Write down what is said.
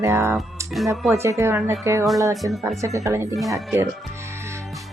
എന്താ പോച്ചയൊക്കെ ഉള്ളതൊക്കെ ഒന്ന് പറിച്ചൊക്കെ കളഞ്ഞിട്ട് ഇങ്ങനെ കയറും.